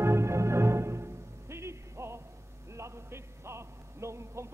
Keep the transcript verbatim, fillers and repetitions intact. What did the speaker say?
Filippo, la duchessa non